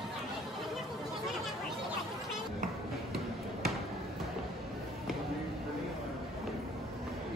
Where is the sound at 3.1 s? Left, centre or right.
Centre.